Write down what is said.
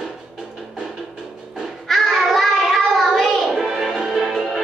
I like Halloween.